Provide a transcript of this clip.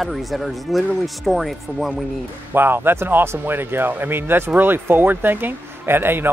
Batteries that are literally storing it for when we need it. Wow, that's an awesome way to go. I mean, that's really forward thinking, and you know,